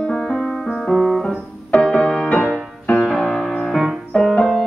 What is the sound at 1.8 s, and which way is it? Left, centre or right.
Music, centre.